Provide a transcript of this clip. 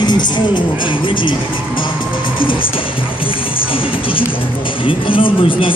4 for Ricky. In the numbers that.